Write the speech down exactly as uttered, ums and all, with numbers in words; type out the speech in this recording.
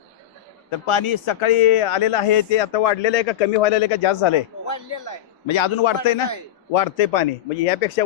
तर पाणी सकाळी आलेलं आहे, ते आता वाढलेलं आहे का कमी व्हायला आहे का जास्त झालंय? वाढलेला आहे. म्हणजे अजून वाढतंय ना? वाढतंय पाणी, म्हणजे यापेक्षा.